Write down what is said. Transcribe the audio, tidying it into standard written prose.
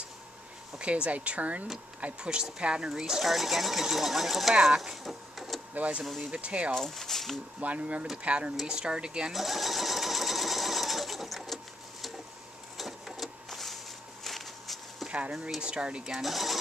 Okay, as I turn, I push the pattern restart again because you don't want to go back. Otherwise it'll leave a tail. You want to remember the pattern restart again. Pattern restart again.